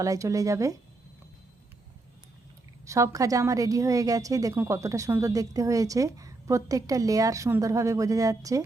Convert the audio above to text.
তলায় চলে যাবে। সব খাজা আমার রেডি হয়ে গেছে। দেখুন কতটা সুন্দর দেখতে হয়েছে, প্রত্যেকটা লেয়ার সুন্দরভাবে বোঝা যাচ্ছে।